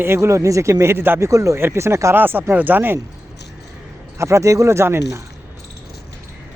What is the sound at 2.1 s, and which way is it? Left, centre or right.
Speech, right.